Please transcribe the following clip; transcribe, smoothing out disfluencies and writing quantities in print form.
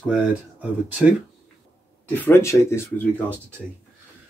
Squared over 2. Differentiate this with regards to t.